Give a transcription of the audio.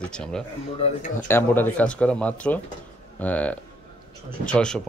দিচ্ছি আমরা। এমব্রয়ডারি কাজ করা মাত্র 600।